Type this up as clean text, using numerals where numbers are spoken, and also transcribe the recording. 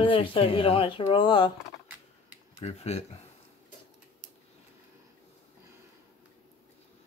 There, so you don't want it to roll off. Grip it.